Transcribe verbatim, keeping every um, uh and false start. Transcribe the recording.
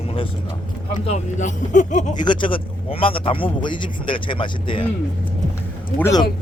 주문했습니다. 감사합니다. 이것저것 오만 거 다 먹어보고 이 집 순대가 제일 맛있대. 음. 우리도.